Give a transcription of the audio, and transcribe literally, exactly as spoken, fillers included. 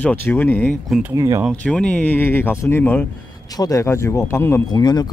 지훈이 군통령 지훈이 가수님을 초대해가지고 방금 공연을.